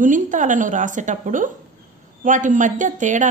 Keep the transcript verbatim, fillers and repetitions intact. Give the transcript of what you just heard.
గుణింతాలను రాసేటప్పుడు వాటి మధ్య తేడా.